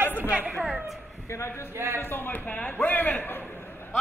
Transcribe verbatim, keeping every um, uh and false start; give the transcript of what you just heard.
To get hurt. Can I just use this on my pants? Wait a minute.